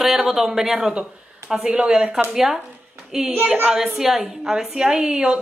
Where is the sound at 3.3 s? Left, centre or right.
Right.